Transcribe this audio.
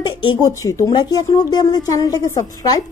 এগোচ্ছি, তোমরা কি এখন অবধি আমাদের চ্যানেলটাকে সাবস্ক্রাইব